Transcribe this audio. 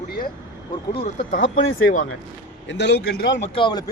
ஒரு கொடூரத்தை தகப்பனே செய்வாங்க. எந்த அளவுக்கு என்றால் மக்காவில்.